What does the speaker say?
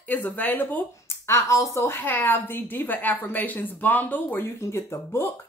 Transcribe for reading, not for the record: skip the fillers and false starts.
Is available. I also have the Diva Affirmations bundle where you can get the book.